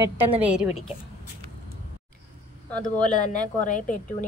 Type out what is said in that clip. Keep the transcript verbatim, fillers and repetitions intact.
പെട്ടെന്ന് വേര് പിടിക്കും. അതുപോലെ തന്നെ കുറേ പെറ്റൂണിയ.